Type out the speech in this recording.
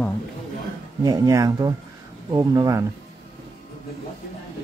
Nhẹ nhàng thôi, ôm nó vào này.